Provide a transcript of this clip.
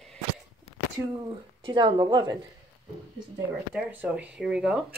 2011. This is the day right there. So here we go.